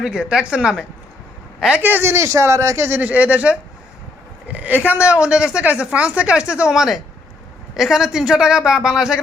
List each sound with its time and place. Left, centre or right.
0.0 s a woman's voice: centre
1.8 s speech: right
3.0 s a woman's voice: centre